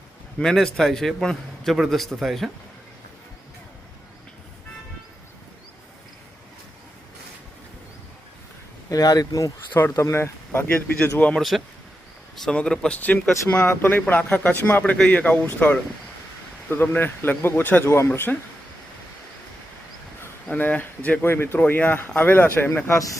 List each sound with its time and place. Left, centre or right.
0.3 s a man's voice: centre
8.9 s speech: left
9.9 s speech: left
10.8 s speech: centre
11.3 s a man's voice: centre
12.5 s speech: centre; by 18.3 s left
20.5 s speech: left